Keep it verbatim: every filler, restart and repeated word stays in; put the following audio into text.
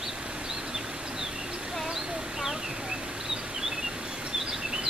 Para acertar o pé.